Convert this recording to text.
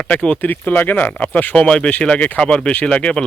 কি অতিরিক্ত লাগে না? আপনার সময় বেশি লাগে, খাবার বেশি লাগে, আবার।